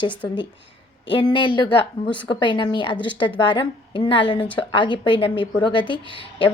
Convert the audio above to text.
చేస్తుంది. ఎన్నేళ్లుగా మూసుకుపోయిన మీ అదృష్ట ద్వారం, ఇన్నాళ్ళ నుంచో ఆగిపోయిన మీ పురోగతి.